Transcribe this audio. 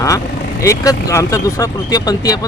एकच आमचा दुसरा तृतीयपंथी आहे, पण.